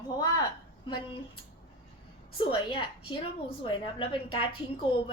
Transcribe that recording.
เพราะว่ามัน สวยอะชิโนบุสวยนะครับ แล้วเป็นการ์ด pink gold.